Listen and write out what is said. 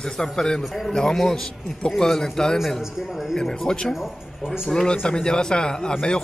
Se están perdiendo. Ya vamos un poco adelantada en el jocho. Tú, Lolo, también ya vas a medio.